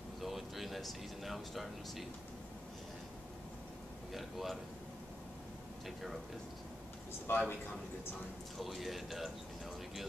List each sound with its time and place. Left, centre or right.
0.2 s speech: centre
4.1 s a man's voice: centre
7.2 s a man's voice: left
8.5 s a man's voice: centre